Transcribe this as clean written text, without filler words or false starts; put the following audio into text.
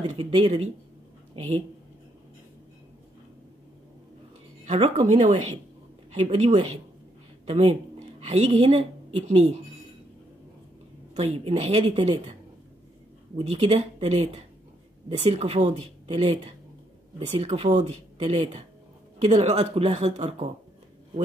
اللي في الدايرة دي اهي. هنرقم هنا واحد، هيبقى دي واحد، تمام. هيجي هنا اتنين، طيب الناحية دي تلاتة، ودي كده تلاتة، ده سلك فاضي تلاتة، ده سلك فاضي تلاتة. كده العقد كلها خدت أرقام.